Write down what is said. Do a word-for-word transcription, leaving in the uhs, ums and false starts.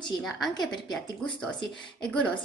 Cucina anche per piatti gustosi e golosi.